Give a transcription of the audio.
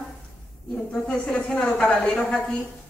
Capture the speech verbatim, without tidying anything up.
Y entonces he seleccionado para leeros aquí.